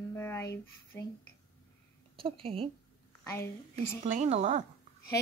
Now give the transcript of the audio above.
I think. It's okay. He's playing a lot.